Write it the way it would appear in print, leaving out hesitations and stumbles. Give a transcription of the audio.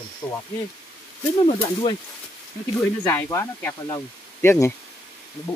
To thế. Rất mất một đoạn đuôi. Cái đuôi nó dài quá, nó kẹp vào lồng. Tiếc nhỉ. Bụng.